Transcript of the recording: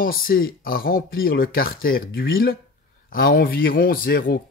Commencez à remplir le carter d'huile à environ 0,4